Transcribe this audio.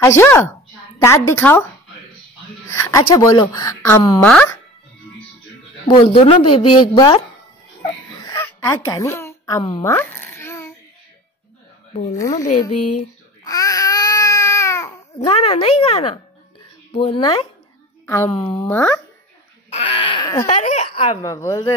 आशो दांत दिखाओ। अच्छा बोलो अम्मा, बोल दो ना बेबी एक बार। आ कहनी अम्मा बोलो ना बेबी। गाना नहीं गाना, बोलना है अम्मा। अरे अम्मा बोल दो।